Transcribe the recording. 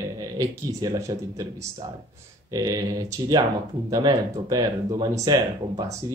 e chi si è lasciato intervistare. Ci diamo appuntamento per domani sera con Passi di